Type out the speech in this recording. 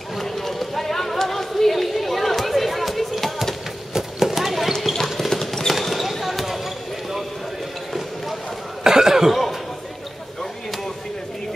Dale, vamos, vamos, subí, sí. Dale, dale. Lo mismo, sin el pique.